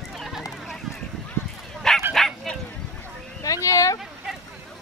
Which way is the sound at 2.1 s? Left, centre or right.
Centre.